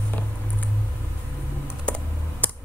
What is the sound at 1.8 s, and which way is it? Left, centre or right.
Computer keyboard, centre.